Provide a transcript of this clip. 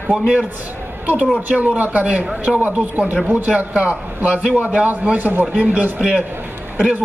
Comerț, tuturor celor care și-au adus contribuția ca la ziua de azi noi să vorbim despre rezultate.